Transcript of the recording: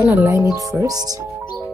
I'm gonna line it first.